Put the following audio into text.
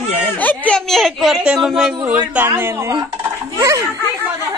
Es que a mí ese corte no me gusta, nene.